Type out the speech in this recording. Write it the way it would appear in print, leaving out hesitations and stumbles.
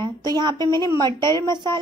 तो यहाँ पे मैंने मटर मसाला।